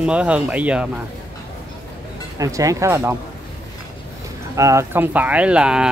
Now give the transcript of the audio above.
Mới hơn 7 giờ mà ăn sáng khá là đông. Không phải là.